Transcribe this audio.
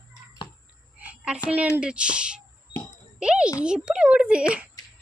கடைசியில் நின்றுச்சு. ஏய், எப்படி ஓடுது?